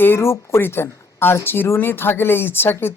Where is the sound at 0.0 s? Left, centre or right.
Left.